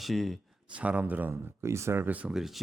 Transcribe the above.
사람들은 그 이스라엘 백성들이.